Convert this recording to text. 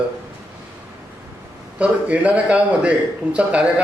तर येणाऱ्या काळामध्ये तुमचा कार्यकाळ.